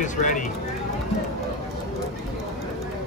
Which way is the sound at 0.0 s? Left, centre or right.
Left.